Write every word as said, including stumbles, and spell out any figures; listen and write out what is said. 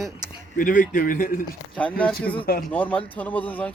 Beni bekliyor beni. Kendi herkesi normalde tanımadığın zaman.